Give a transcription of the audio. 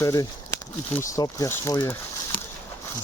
4,5 stopnia swoje.